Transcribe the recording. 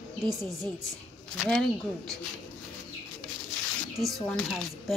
This is it. Very good. This one has.